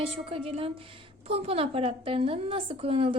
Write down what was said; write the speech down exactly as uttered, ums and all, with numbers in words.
Şoka gelen pompon aparatlarının nasıl kullanıldığını.